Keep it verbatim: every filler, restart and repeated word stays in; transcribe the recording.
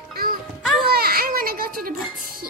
I, I want to go to the boutique.